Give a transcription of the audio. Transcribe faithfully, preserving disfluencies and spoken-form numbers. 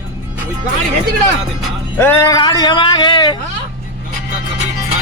गाडी घे तिकडं. ए, गाडी घे मागे.